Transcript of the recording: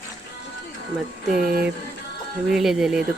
ಮತ್ತು ವೀಳ್ಯದೆಲೆದು.